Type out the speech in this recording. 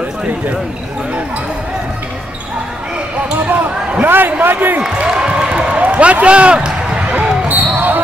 Nice, Mikey! Watch out!